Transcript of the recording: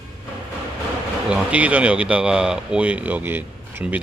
끼기 전에 여기다가 오일 여기 준비.